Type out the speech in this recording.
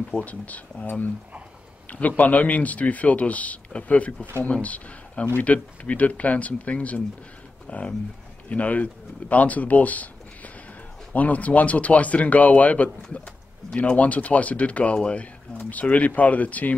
Important. Look, by no means do we feel it was a perfect performance. We did plan some things, and the bounce of the balls once or twice didn't go away, but once or twice it did go away. So really proud of the team.